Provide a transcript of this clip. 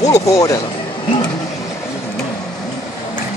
Full HD:llä.